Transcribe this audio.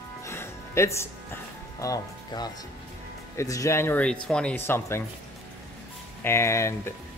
It's, oh my gosh. It's January 20 something, and